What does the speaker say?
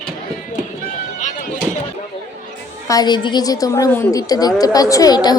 আর এদিকে যে তোমরা মন্দিরটা দেখতে পাচ্ছ, এটা।